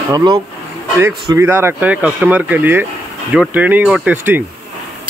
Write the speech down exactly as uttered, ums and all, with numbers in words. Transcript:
हम लोग एक सुविधा रखते हैं कस्टमर के लिए, जो ट्रेनिंग और टेस्टिंग।